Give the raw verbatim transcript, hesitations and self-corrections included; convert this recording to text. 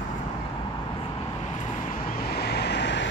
(no speech)